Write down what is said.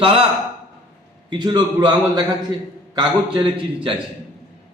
তারা কিছু লোক বুড়ো আঙুল দেখাচ্ছে, কাগজ চাইলে চিঠি চাইছে।